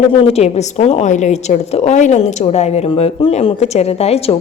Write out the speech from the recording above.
2-3 table spoon oil ഒഴിച്ചെടുത്ത് ഓയിലൊന്ന് ചൂടായി വരുമ്പോഴേക്കും നമുക്ക് ചെറുതായി ചോപ്പ്